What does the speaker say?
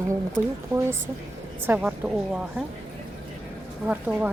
Гумкою в поясі. Це варто уваги. Варто уваги.